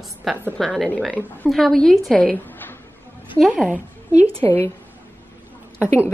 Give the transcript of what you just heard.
That's the plan anyway. And how are you two? Yeah, you two. I think